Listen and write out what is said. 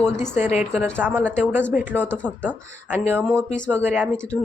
गोल दिसतंय रेड कलरचं, आम्हाला तेवढंच भेटलं होतं फक्त. आणि मोरपीस वगैरे आम्ही तिथून.